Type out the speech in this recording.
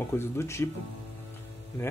Coisa do tipo, né?